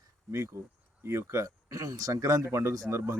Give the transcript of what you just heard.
మీకు ఈ యొక్క సంక్రాంతి పండుగ సందర్భంగా.